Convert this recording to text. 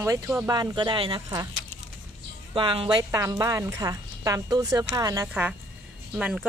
ไว้ทั่วบ้านก็ได้นะคะ วางไว้ตามบ้านค่ะ ตามตู้เสื้อผ้านะคะ มันก็